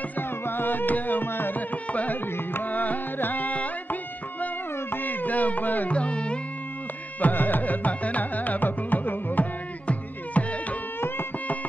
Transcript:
సవాద్యమర పరివారాభి వందిత పదం పద్మనాభం.